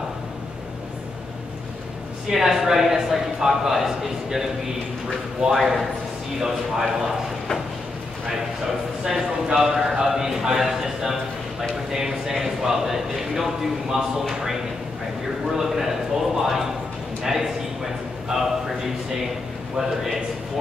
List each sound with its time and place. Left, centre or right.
2.2 s speech: centre
5.6 s speech: centre
9.0 s a man's voice: centre
15.5 s a sound: centre
17.2 s clip-clop: centre
18.3 s a man's voice: centre